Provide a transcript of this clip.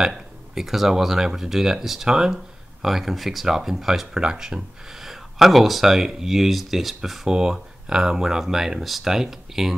But because I wasn't able to do that this time, I can fix it up in post-production. I've also used this before when I've made a mistake in